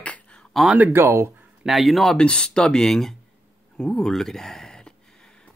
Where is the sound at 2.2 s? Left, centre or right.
Centre.